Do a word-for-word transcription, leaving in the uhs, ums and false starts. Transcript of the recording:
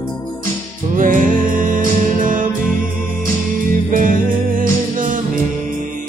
Ven a mí, ven a mí.